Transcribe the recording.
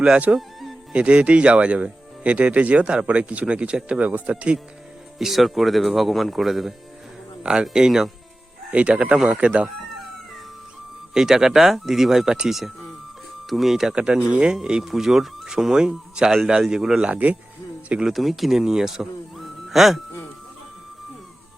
আছো, হেঁটে হেঁটেই যাওয়া যাবে, হেঁটে হেঁটে যেও, তারপরে কিছু না কিছু একটা ব্যবস্থা ঠিক ঈশ্বর করে দেবে, ভগবান করে দেবে। আর এই নাও, এই টাকাটা মাকে দাও। এই টাকাটা দিদিভাই পাঠিয়েছে। তুমি এই টাকাটা নিয়ে এই পুজোর সময় চাল ডাল যেগুলো লাগে সেগুলো তুমি কিনে নিয়ে এসো। হ্যাঁ।